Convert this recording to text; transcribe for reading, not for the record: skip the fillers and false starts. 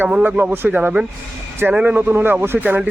কেমন লাগলো অবশ্যই জানাবেন। চ্যানেলে নতুন হলে অবশ্যই চ্যানেলটি